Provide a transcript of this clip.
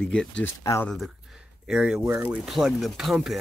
To get just out of the area where we plug the pump in.